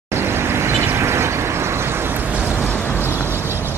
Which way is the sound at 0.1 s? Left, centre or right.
Right.